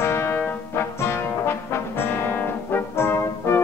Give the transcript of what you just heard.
(no speech)